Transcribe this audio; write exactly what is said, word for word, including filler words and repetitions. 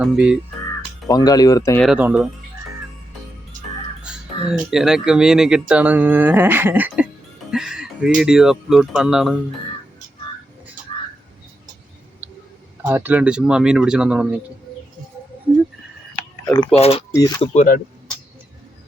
நம்பி பங்காளி ஒருத்தன் ஏற தோண்டுதான். எனக்கு மீன் கிட்டணும், வீடியோ அப்லோட் பண்ணணும். ஆற்றுல சும்மா மீன் பிடிச்சணும் தோணும். அது பாவம் உயிருக்கு போராடு.